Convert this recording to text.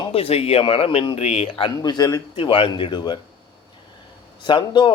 வம்பு செய்ய மனமின்றி அன்பு செலுத்தி வாழ்ந்திடுவர்.